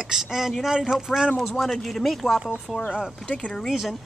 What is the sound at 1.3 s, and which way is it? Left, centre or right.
Speech, centre.